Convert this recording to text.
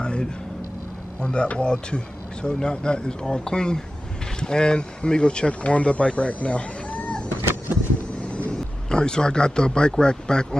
On that wall too. So now that is all clean. And let me go check on the bike rack now. All right, so I got the bike rack back